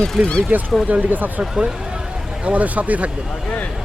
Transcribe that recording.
Please request করবো চ্যানেলটিকে subscribe করে আমাদের সাথেই থাকবেন।